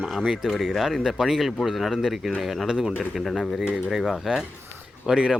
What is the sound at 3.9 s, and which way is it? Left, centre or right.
Speech, centre.